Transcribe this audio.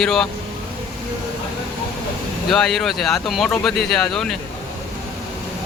Hero જો, આ hero છે. આ તો મોટો બધી છે, આ જો ને.